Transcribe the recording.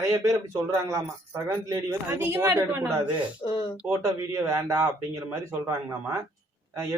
நிறைய பேர் அப்படி சொல்றாங்களாமா, பிரெக்னன்ட் லேடி வந்து அதிகமா போட்டோ எடுக்க கூடாது, போட்டோ வீடியோ வேண்டாம் அப்படிங்கிற மாதிரி சொல்றாங்களாமா.